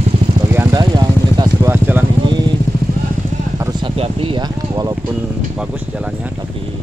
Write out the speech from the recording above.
Bagi Anda yang melintas ruas jalan ini harus hati-hati ya, walaupun bagus jalannya tapi